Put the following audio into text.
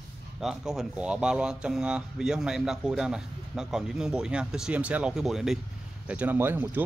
Đó, cấu hình của ba loa trong video hôm nay em đang khui ra này, nó còn những bụi ha. Tôi em sẽ lau cái bụi này đi để cho nó mới hơn một chút.